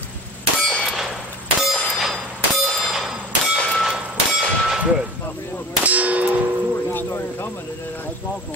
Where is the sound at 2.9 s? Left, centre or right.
Centre.